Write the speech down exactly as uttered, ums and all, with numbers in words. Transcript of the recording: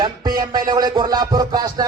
M P M L ಎಗಳಿಗೆ Gurlapur cross.